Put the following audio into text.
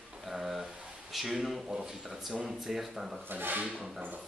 Schönung oder Filtration zehrt an der Qualität und an der